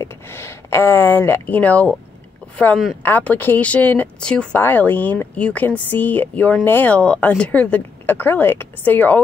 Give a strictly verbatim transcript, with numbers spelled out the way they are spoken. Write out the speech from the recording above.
And, you know, from application to filing, you can see your nail under the acrylic. So you're always